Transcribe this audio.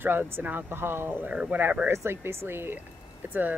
drugs and alcohol or whatever. It's like basically it's a